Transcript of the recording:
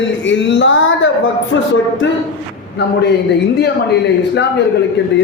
இல்லாத வக்ஃபு சொத்து நம்முடைய இந்த இந்திய மண்ணிலே இஸ்லாமியர்களுக்கு என்று.